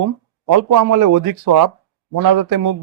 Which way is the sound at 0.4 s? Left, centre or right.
Right.